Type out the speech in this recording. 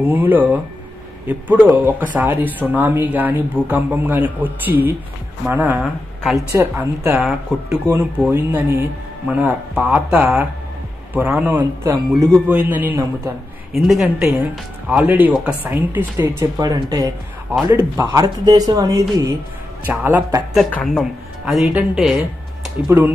భూమిలో ఎప్పుడో ఒకసారి సునామీ కానీ భూకంపం కానీ వచ్చి మన కల్చర్ అంతా కొట్టుకొని పోయిందని, మన పాత పురాణం అంతా మునిగిపోయిందని నమ్ముతాను. ఎందుకంటే ఆల్రెడీ ఒక సైంటిస్ట్ ఏం చెప్పాడంటే, ఆల్రెడీ భారతదేశం అనేది చాలా పెద్ద ఖండం. అది ఏంటంటే ఇప్పుడు.